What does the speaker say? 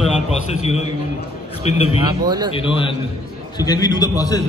Our process, you spin the wheel, and so can we do the process?